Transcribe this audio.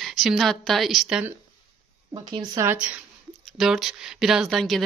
Şimdi hatta işten bakayım saat 4. Birazdan gelir.